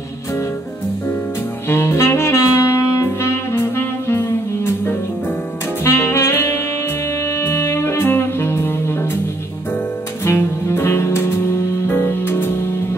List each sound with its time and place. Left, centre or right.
1.7 s saxophone: left
7.2 s music: left
10.2 s music: left